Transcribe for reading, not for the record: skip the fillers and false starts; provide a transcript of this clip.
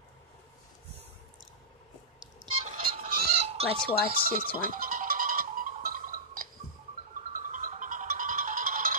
Let's watch this one.